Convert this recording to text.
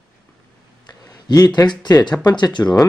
이 텍스트의 첫 번째 줄은